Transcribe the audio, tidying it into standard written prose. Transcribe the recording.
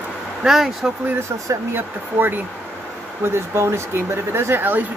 Nice. Hopefully this will set me up to 40 with this bonus game. But if it doesn't, at least we